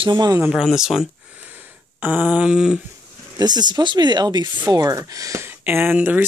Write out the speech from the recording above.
No model number on this one. This is supposed to be the LB4, and the reason